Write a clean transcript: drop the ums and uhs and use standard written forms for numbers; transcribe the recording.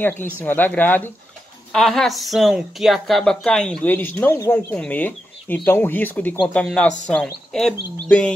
Aqui em cima da grade. A ração que acaba caindo, eles não vão comer. Então o risco de contaminação é bem